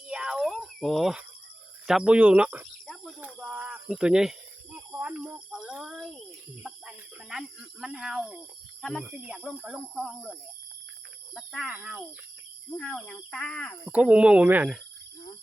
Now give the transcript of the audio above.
เดียว โอ้ จับบ่อยู่เนาะ จับบ่อยู่ดอก มันตัวใหญ่ แม่ค้อนมกเอาเลย บักอันมันนั้นมันเห่า ถ้ามันสิเรียกลงก็ลงคลองเลยแหละ บักต้าเห่า มึงเห่าหยังต้า กกบักม่วงบ่แม่น